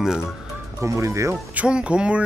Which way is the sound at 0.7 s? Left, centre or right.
Right.